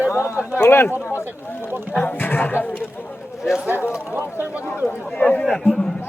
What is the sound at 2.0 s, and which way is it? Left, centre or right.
Speech, left.